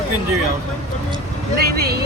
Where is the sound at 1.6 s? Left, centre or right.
Right.